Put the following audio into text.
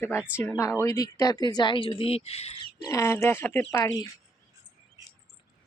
পারছি না, ওই দিকটাতে যাই যদি দেখাতে পারি।